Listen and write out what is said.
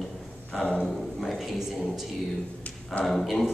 My pacing to influence.